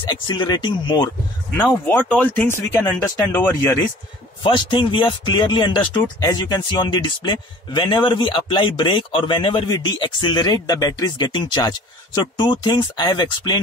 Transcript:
Accelerating more. Now what all things we can understand over here is, first thing we have clearly understood, as you can see on the display, whenever we apply brake or whenever we deaccelerate, the battery is getting charged. So two things I have explained.